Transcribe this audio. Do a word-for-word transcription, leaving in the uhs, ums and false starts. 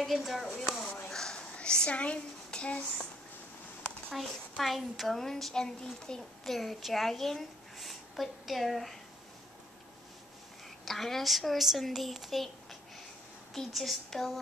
Dragons aren't real alive. Scientists might find bones and they think they're a dragon, but they're dinosaurs and they think they just build.